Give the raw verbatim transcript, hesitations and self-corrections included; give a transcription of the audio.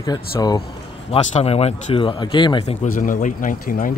So last time I went to a game, I think, was in the late nineteen nineties.